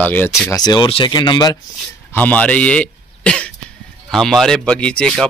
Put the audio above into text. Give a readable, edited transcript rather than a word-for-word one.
आ गए अच्छे खासे। और सेकंड नंबर हमारे बगीचे का।